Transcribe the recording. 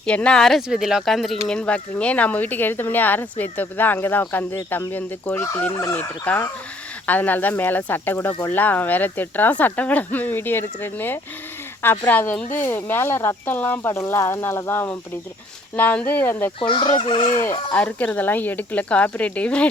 என்ன ஆர்எஸ்பதியில் உட்காந்துருக்கீங்கன்னு பார்க்குறீங்க. நம்ம வீட்டுக்கு எடுத்த மணி ஆர்எஸ்பதி தோப்பு தான். அங்கே தான் உட்காந்து தம்பி வந்து கோழி க்ளீன் பண்ணிகிட்ருக்கான். அதனால தான் மேலே சட்டை கூட போடல. அவன் வேற திட்டுறான் சட்டை போடாமல் வீடியோ எடுக்கிறேன்னு. அப்புறம் அது வந்து மேலே ரத்தம்லாம் படும்ல, அதனால தான் அவன் இப்படி இது. நான் வந்து அந்த கொல்றது அறுக்கிறதெல்லாம் எடுக்கல, காப்பிரைட்.